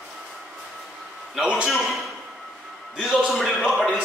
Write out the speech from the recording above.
Now Uchi Uke. This is also middle block, but in